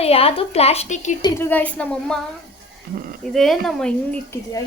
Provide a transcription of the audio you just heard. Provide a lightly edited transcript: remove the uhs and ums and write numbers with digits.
ಯಾವುದು ಪ್ಲಾಸ್ಟಿಕ್ ಇಟ್ಟಿದ್ರು ಗಾಯ್ಸ್ ನಮ್ಮಮ್ಮ. ಇದೇ ನಮ್ಮ ಹಿಂಗೆ ಇಟ್ಟಿದ್ಯಾ?